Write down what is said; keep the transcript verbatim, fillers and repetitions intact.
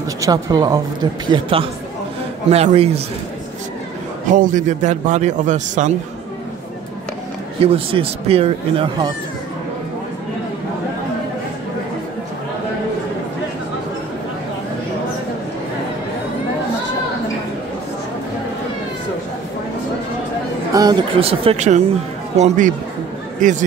The chapel of the Pietà, Mary is holding the dead body of her son. You will see a spear in her heart. And the crucifixion won't be easy.